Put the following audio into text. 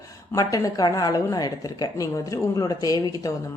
மட்டனுக்கான அளவு நான் எடுத்திருக்கேன். நீங்கள் வந்துட்டு உங்களோட தேவைக்கு தகுந்த